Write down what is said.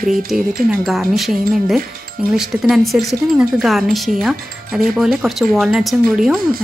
Great ചെയ്തിട്ട് ഞാൻ garnish ചെയ്യുന്നുണ്ട്. നിങ്ങളുടെ ഇഷ്ടത്തിനനുസരിച്ചിട്ട് നിങ്ങൾക്ക് ഗാർണിഷ് ചെയ്യാം. അതേപോലെ കുറച്ച് വാൾനട്ട്സും കൂടിയും.